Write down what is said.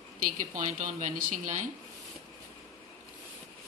Take a point on vanishing line.